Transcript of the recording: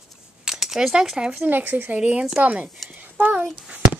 Join us next time for the next exciting installment. Bye!